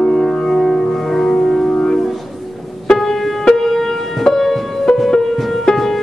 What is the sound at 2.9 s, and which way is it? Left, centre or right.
Music, centre.